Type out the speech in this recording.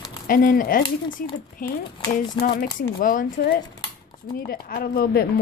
And then as you can see, the paint is not mixing well into it, so we need to add a little bit more.